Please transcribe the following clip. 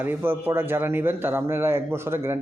আর এই প্রোডাক্ট যারা নেবেন তারা আপনারা 1 বছরের গ্যারান্টি।